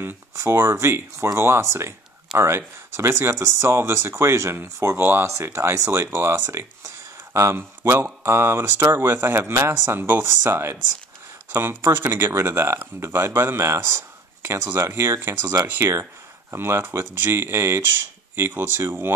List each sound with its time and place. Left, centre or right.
0.0 s speech: right
11.8 s speech: right